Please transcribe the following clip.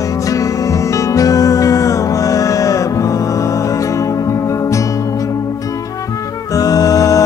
Não é mais.